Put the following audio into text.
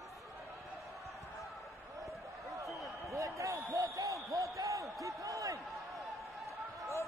Pull it down, pull it down, pull it down. Keep pulling.